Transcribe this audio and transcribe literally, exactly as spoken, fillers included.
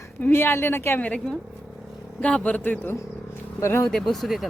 मी आले ना कॅमेरा घेऊन, घाबरतोय तो. बरं राहू दे, बसू दे त्याला.